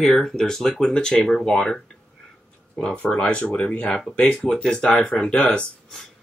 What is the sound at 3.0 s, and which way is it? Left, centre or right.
Speech, centre.